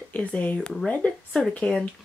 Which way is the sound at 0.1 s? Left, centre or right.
Left.